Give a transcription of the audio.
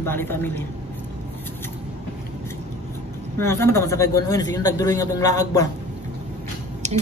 Bali family. Sama ta sa kay Gon Oy, sige tagduroy nga tong laag ba.